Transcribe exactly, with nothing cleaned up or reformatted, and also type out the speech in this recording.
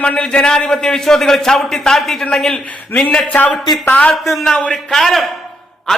മണ്ണിൽ ജനാധിപത്യ വിശ്വാസികൾ ചവിട്ടി താഴ്ത്തിയിട്ടുണ്ടെങ്കിൽ നിന്നെ ചവിട്ടി താഴ്ത്തുന്ന ഒരു കാലം.